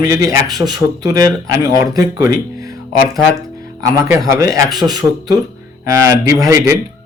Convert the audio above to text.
আমি যদি 170-এর আমি অর্ধেক করি, অর্থাৎ আমাকে হবে 170 ডিভাইডেড।